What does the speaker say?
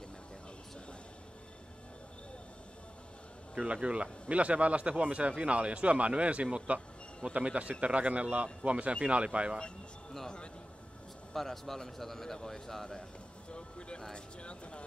Melkein hallussa ja näin. Kyllä. Millä se väillä sitten huomiseen finaaliin? Syömään nyt ensin, mutta mitä sitten rakennellaan huomiseen finaalipäivään? No, paras valmistautua mitä voi saada ja näin.